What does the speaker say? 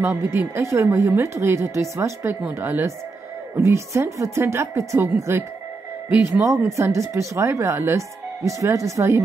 Machen, wie die im Echo immer hier mitredet, durchs Waschbecken und alles. Und wie ich Cent für Cent abgezogen krieg. Wie ich morgens dann das beschreibe alles. Wie schwer das war,